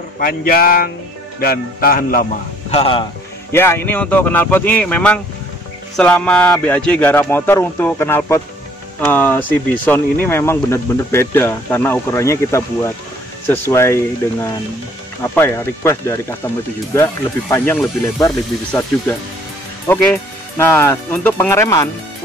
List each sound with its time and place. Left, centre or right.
0.2 s a man's voice: left
2.7 s speech: centre
3.5 s speech: centre
15.3 s speech: centre